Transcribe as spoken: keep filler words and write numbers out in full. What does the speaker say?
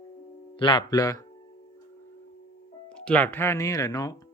หลับเหรอ หลับท่านี้เหรอเนาะ